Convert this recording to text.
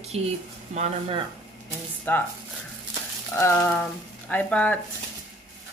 Keep monomer in stock. I bought